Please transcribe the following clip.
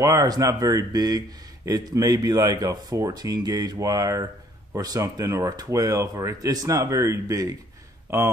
Wire is not very big. It may be like a 14 gauge wire or something, or a 12, or it's not very big.